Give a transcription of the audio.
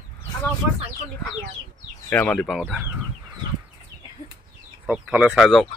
আমাৰ ওপৰত চাংখন দেখাই দিয়া। এই আমাৰ দীপাংকতা। চবফালে চাই যাওক।